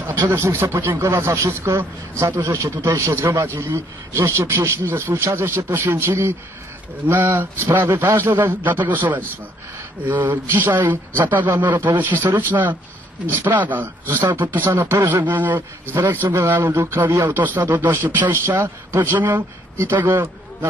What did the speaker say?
A przede wszystkim chcę podziękować za wszystko, za to, żeście tutaj się zgromadzili, żeście przyszli, że swój czas żeście poświęcili na sprawy ważne dla tego sołectwa. Dzisiaj zapadła, można powiedzieć, historyczna sprawa. Zostało podpisane porozumienie z Dyrekcją Generalną Dróg Krajowych i Autostrad odnośnie przejścia pod ziemią i tego.